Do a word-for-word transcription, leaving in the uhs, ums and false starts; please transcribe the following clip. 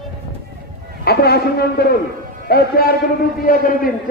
আপনারা আসন গ্রহণ করুন। চেয়ারগুলো ইয়ে করে দিন।